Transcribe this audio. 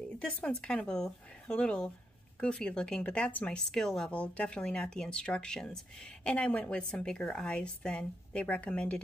This one's kind of a little goofy looking, but that's my skill level, definitely not the instructions. And I went with some bigger eyes than they recommended.